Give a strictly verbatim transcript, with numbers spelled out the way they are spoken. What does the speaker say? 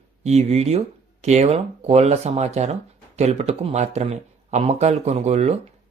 ఈ వీడియో కేవలం కోళ్ల సమాచారం తెలుపుటకు మాత్రమే. అమ్మకాలు కొనుగోలులో.